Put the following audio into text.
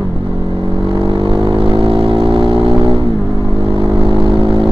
(no speech)